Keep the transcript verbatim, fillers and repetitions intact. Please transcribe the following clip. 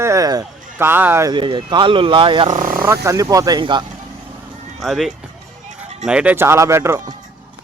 కా కాళ్ళుల్లా ఎర్ర కందిపోతాయి. ఇంకా అది నైటే చాలా బెటరు.